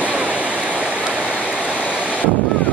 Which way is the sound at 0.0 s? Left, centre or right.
Right.